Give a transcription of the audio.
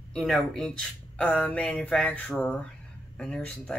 You know, each manufacturer, and there's some